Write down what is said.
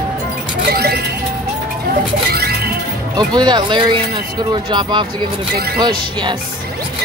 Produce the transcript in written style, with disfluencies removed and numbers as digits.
Hopefully that Larry and that Squidward drop off to give it a big push. Yes.